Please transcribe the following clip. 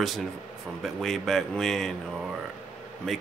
Person from way back when, or make.